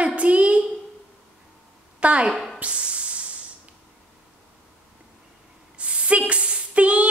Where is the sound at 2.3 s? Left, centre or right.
Centre.